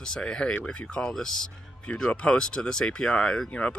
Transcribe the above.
To say, hey, if you call this, if you do a post to this API, you know, a